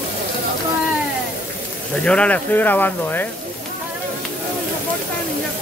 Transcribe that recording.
Señora, la estoy grabando, ¿eh?